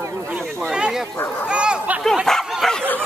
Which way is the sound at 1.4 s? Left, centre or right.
Centre.